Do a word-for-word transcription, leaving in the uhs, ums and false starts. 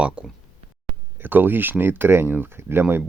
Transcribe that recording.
Баку. Екологічний тренінг для майбутніх.